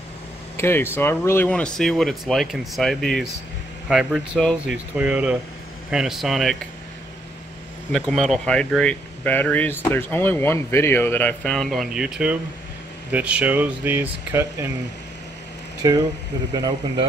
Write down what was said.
Okay, so I really want to see what it's like inside these hybrid cells, these Toyota Panasonic nickel metal hydride batteries. There's only one video that I found on YouTube that shows these cut in two that have been opened up.